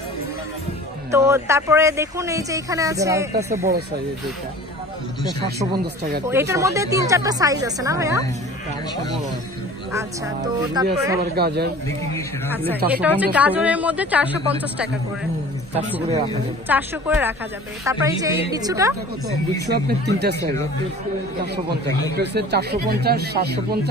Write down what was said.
তো তারপরে দেখুন এই যে এখানে আছে আরেকটা আছে বড় সাইজ, যেটা 750 টাকা। ও, এটার মধ্যে 3-4টা সাইজ আছে না ভাইয়া? আচ্ছা, তো তারপরে আবার গাজর। আচ্ছা, এটা হচ্ছে গাজরের মধ্যে 450 টাকা করে। 400 করে রাখা যাবে। 400 করে রাখা যাবে। তারপরে এই যে এই বিচুটা, বিচু আপনি তিনটা সাইজ, একটা হচ্ছে 450, একটা হচ্ছে 450, 750।